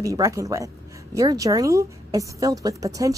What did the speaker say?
Be reckoned with. Your journey is filled with potential.